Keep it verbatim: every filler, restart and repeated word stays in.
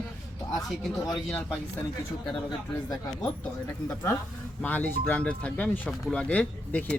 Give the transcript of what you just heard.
তো আজকে কিন্তু অরিজিনাল পাকিস্তানি কিছু ক্যাটালগের ড্রেস দেখাবো। তো এটা কিন্তু আপনার মাহালিশ ব্র্যান্ডের থাকবে। আমি সবগুলো আগে দেখিয়ে।